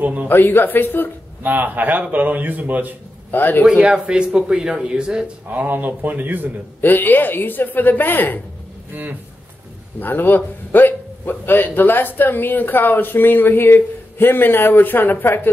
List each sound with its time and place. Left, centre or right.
0.0 s a man's voice: right
0.3 s a man's voice: left
1.4 s a man's voice: right
3.3 s a man's voice: left
3.6 s speech: centre
5.5 s a man's voice: right
6.8 s a woman's voice: left
9.9 s a man's voice: left